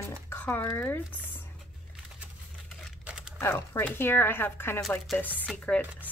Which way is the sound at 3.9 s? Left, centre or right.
Left.